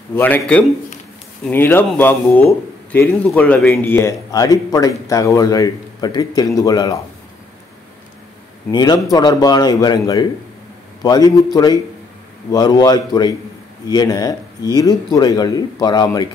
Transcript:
வணக்கம். நிலம் வாங்குவோர் தெரிந்து கொள்ள வேண்டிய அடிப்படை தகவல்கள் பற்றி தெரிந்து கொள்ளலாம். நிலம் தொடர்பான விவரங்கள் பதிவுத்துறை, வருவாய்த்துறை என இரு துறைகளில் பராமரிக்க.